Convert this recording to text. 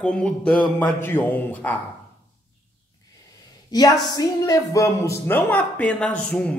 Como dama de honra. E assim levamos não apenas uma,